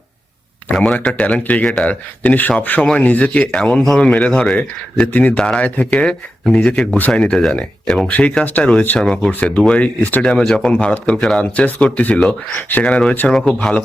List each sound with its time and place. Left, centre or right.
0.7 s speech: centre
4.5 s speech: left
5.4 s speech: centre
5.6 s speech: left
9.0 s speech: centre
9.6 s speech: left
10.2 s speech: centre
10.7 s speech: left
12.5 s speech: left